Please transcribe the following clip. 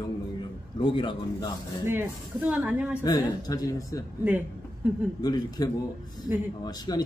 영록이라고 합니다. 네. 네, 그동안 안녕하셨어요? 네, 잘 지냈어요. 네. 늘 이렇게 뭐 네. 시간이.